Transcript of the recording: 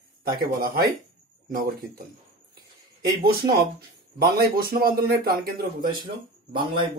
তাকে বলা হয় নগর কীর্তন। এই বৈষ্ণব, বাংলায় বৈষ্ণব আন্দোলনের প্রাণকেন্দ্র কোথায় ছিল? বাংলায়।